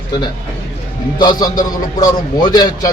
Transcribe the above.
ಅಷ್ಟೇ. ಇಂಥ ಸಂದರ್ಭದಲ್ಲೂ ಕೂಡ ಅವರು ಮೋಜೆ ಹೆಚ್ಚಾಗಿ.